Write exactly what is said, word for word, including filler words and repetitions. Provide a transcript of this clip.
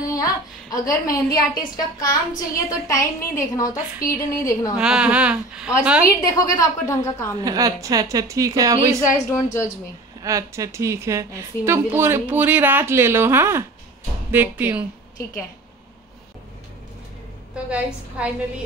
यहाँ अगर मेहंदी आर्टिस्ट का काम चाहिए तो टाइम नहीं देखना होता, स्पीड नहीं देखना होता। हाँ हाँ। और स्पीड देखोगे तो आपको ढंग का काम नहीं। अच्छा अच्छा ठीक है। Please guys don't जज मी। अच्छा ठीक है, तुम पूरी पूरी रात ले लो। हाँ देखती हूँ। ठीक है। तो गाइस फाइनली।